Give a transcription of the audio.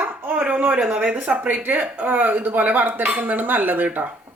ഓരോന്നോരോന്ന്, അതായത് സെപ്പറേറ്റ് ഇതുപോലെ വറുത്തെടുക്കുന്നതാണ് നല്ലത് കേട്ടോ.